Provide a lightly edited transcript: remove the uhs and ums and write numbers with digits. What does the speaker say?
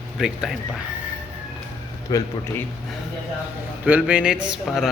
Break time pa. 12:48. 12 minutes para.